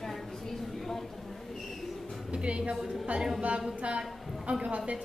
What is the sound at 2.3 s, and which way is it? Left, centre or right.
Speech, right.